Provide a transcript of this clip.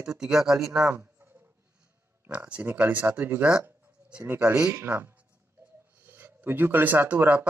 Itu 3 kali 6. Nah, sini kali 1 juga, sini kali 6. 7 kali 1 berapa?